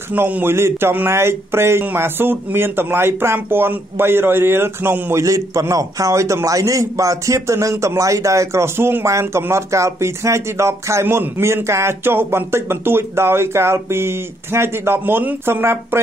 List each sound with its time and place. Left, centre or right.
0.1 s speech: right
5.2 s speech: right